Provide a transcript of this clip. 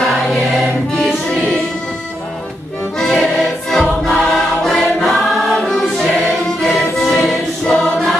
Stajenki szli. Dziecko małe, malusieńkie przyszło na